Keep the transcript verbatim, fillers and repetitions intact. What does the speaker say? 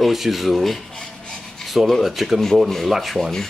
Old Shih Tzu swallowed a chicken bone, a large one.